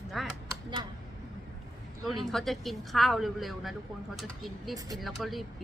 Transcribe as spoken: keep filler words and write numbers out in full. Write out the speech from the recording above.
ได้ ได้ เกาหลีเขาจะกินข้าวเร็วๆนะทุกคนเขาจะกินรีบกินแล้วก็รีบ